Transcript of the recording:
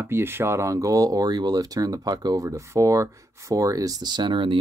Be a shot on goal. Orrie will have turned the puck over to 4. 4 is the center in the